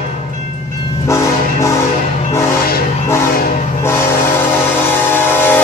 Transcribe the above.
(no speech)